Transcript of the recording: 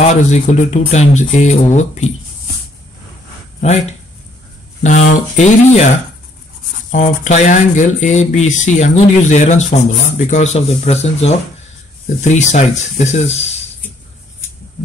R is equal to 2 times A over P. Right? Now area of triangle ABC, I'm going to use the Heron's formula because of the presence of the three sides. This is